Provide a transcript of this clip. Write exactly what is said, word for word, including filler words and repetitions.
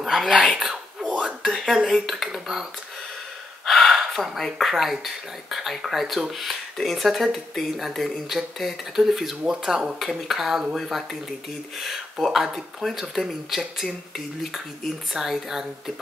I'm like, what the hell are you talking about? Fam, I cried, like I cried. So they inserted the thing and then injected, I don't know if it's water or chemical or whatever thing they did, but at the point of them injecting the liquid inside and the